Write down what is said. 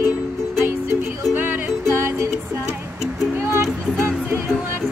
I used to feel butterflies inside. We watched the sunset, watched.